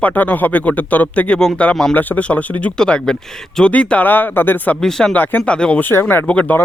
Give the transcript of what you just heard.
পাঠানো হবে কোর্টের তরফ থেকে এবং তারা মামলার সাথে সরাসরি যুক্ত থাকবেন। যদি তারা তাদের সাবমিশন রাখেন, তাদের অবশ্যই এখন অ্যাডভোকেট ধরা।